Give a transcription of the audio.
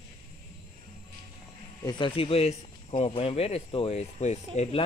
Esto así pues, como pueden ver, esto es pues es blanco.